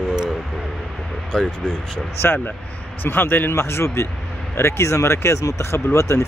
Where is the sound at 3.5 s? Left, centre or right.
Left.